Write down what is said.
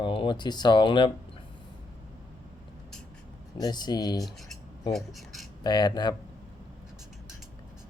งวดที่สองนะครับ ได้4 6 8นะครับ